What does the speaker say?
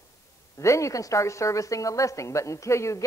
Then you can start servicing the listing. But until you